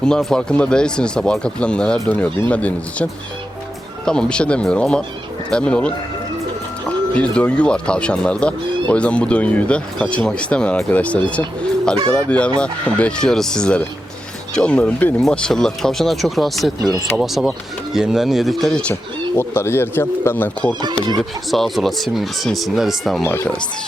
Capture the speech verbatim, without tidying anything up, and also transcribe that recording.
Bunların farkında değilsiniz tabi, arka planda neler dönüyor bilmediğiniz için. Tamam, bir şey demiyorum ama emin olun bir döngü var tavşanlarda. O yüzden bu döngüyü de kaçırmak istemeyen arkadaşlar için Harikalar Diyarı'na bekliyoruz sizleri. Canlarım benim maşallah. Tavşanlar çok rahatsız etmiyorum. Sabah sabah yemlerini yedikleri için otları yerken benden korkup da gidip sağa sola sim, sinsinler istemem arkadaşlar.